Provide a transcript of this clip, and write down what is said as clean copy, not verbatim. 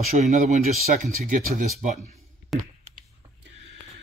I'll show you another one in just a second to get to this button.